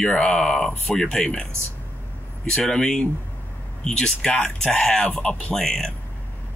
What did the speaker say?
Your payments. You see what I mean? You just got to have a plan.